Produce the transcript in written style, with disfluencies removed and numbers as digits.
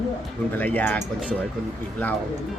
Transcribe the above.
คุณภรรยาคนสวยคุณอิ๋วเรา